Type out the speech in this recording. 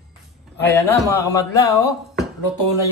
Ayan na mga kamadla, oh. Luto na.